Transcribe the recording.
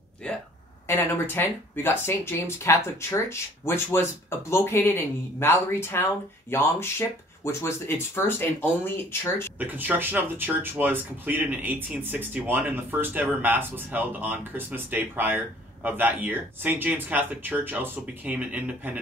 Yeah. And at number 10, we got St. James Catholic Church, which was located in Mallorytown, Youngship, which was its first and only church. The construction of the church was completed in 1861, and the first ever mass was held on Christmas Day prior of that year. St. James Catholic Church also became an independent